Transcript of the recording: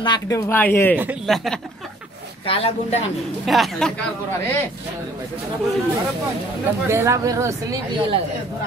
नाक दे भाई है। काला गुंडा। बेला में रोशनी भी लग।